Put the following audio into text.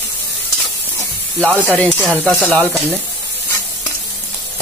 लाल करें इसे, हल्का सा लाल कर लें।